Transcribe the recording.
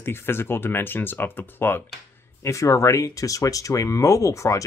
The physical dimensions of the plug. If you are ready to switch to a mobile project,